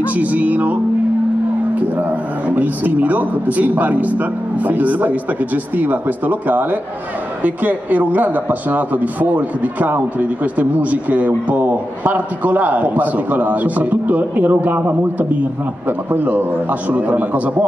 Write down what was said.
Cisino, che era il timido, e il barista, il figlio del barista che gestiva questo locale e che era un grande appassionato di folk, di country, di queste musiche un po' particolari. Un po' particolari, soprattutto erogava molta birra. Beh, ma quello assolutamente era una cosa buona.